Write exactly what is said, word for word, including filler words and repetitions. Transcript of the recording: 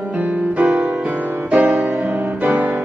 (no speech)